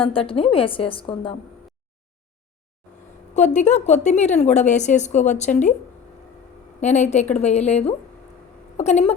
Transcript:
అంతటిని వేసేసుకుందాం. కొద్దిగా కొత్తిమీరని కూడా వేసేసుకోవచ్చండి. నేనైతే ఇక్కడ వేయలేదు. ఒక నిమ్మ.